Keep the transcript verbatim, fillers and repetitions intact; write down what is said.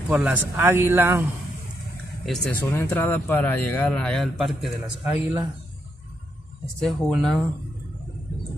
Por las Águilas. Esta es una entrada para llegar allá al Parque de las Águilas. Esta es una.